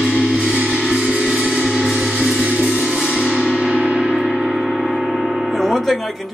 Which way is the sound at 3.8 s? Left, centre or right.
Centre.